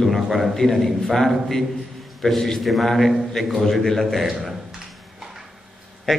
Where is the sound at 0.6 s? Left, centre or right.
Centre.